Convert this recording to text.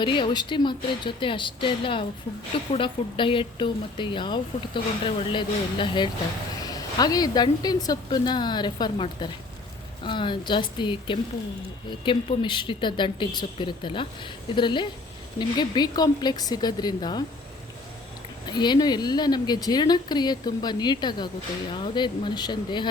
ಬರೀ ಔಷಧಿ ಮಾತ್ರೆ ಜೊತೆ ಅಷ್ಟೇ ಅಲ್ಲ, ಫುಡ್ಡು ಕೂಡ, ಫುಡ್ ಡಯೆಟ್ಟು ಮತ್ತು ಯಾವ ಫುಡ್ ತೊಗೊಂಡ್ರೆ ಒಳ್ಳೆಯದು ಎಲ್ಲ ಹೇಳ್ತಾರೆ. ಹಾಗೆ ಈ ದಂಟಿನ ಸೊಪ್ಪನ್ನು ರೆಫರ್ ಮಾಡ್ತಾರೆ. ಜಾಸ್ತಿ ಕೆಂಪು ಕೆಂಪು ಮಿಶ್ರಿತ ದಂಟಿನ ಸೊಪ್ಪಿರುತ್ತಲ್ಲ, ಇದರಲ್ಲಿ ನಿಮಗೆ ಬಿ ಕಾಂಪ್ಲೆಕ್ಸ್ ಸಿಗೋದ್ರಿಂದ ಏನು ಎಲ್ಲ ನಮಗೆ ಜೀರ್ಣಕ್ರಿಯೆ ತುಂಬ ನೀಟಾಗಿ ಆಗುತ್ತೆ. ಯಾವುದೇ ಮನುಷ್ಯನ ದೇಹ.